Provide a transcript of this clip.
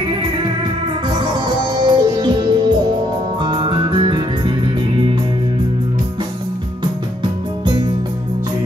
(no speech)